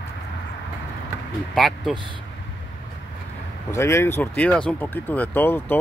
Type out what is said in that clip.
Impactos. Pues ahí vienen surtidas un poquito de todo.